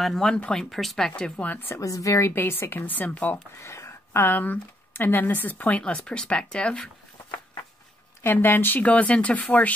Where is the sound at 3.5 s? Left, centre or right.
Left.